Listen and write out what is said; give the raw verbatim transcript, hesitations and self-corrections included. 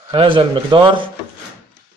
هذا المقدار.